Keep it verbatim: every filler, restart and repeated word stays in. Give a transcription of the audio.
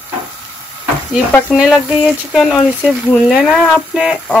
ये पकने लग गई है चिकन और इसे भून लेना है आपने।